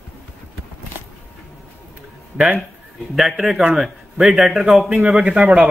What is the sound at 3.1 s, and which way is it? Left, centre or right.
A man's voice, centre.